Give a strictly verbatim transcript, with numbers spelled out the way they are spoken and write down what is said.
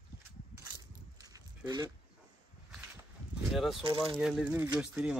Şöyle yarası olan yerlerini bir göstereyim.